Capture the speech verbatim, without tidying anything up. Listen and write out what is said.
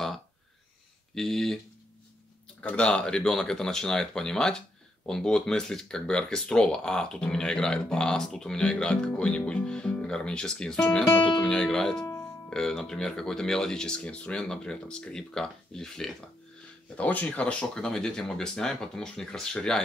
И когда ребенок это начинает понимать, он будет мыслить как бы оркестрово. А, тут у меня играет бас, тут у меня играет какой-нибудь гармонический инструмент, а тут у меня играет, э, например, какой-то мелодический инструмент, например, там скрипка или флейта. Это очень хорошо, когда мы детям объясняем, потому что у них расширяется.